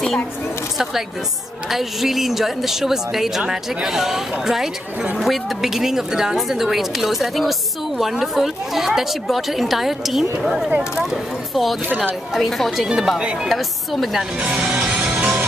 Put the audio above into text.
Seen stuff like this. I really enjoyed it, and the show was very dramatic, right? With the beginning of the dance and the way it closed. And I think it was so wonderful that she brought her entire team for the finale. I mean, for taking the bow. That was so magnanimous.